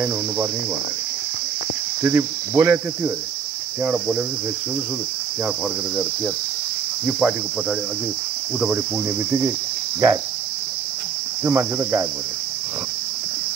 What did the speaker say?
हुनुपर्ने भनेर त्यति बोले त्यति हो अरे। त्यहाँबाट बोलेपछि फेरि सुरु सुरु त्यहाँ फर्केर गएर त्यहाँ यो पार्टीको पछाडि अझै उतापट्टि पुग्ने बित्तिकै गायब, त्यो मान्छे त गायब भयो।